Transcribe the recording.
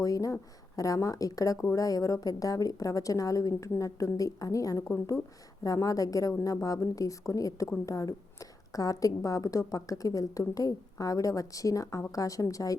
పోయిన రమ ఇక్కడ కూడా ఎవరో పెద్దావిడ ప్రవచనాలు వింటున్నట్టుంది అని అనుకుంటూ రమ దగ్గర ఉన్న బాబుని తీసుకుని ఎత్తుకుంటాడు. కార్తీక్ బాబుతో పక్కకి వెళ్తుంటే ఆవిడ వచ్చిన అవకాశం.